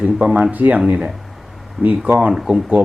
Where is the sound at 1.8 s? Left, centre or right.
Centre.